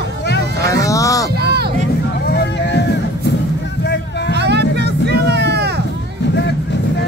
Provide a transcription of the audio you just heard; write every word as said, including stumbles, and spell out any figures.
Tyler.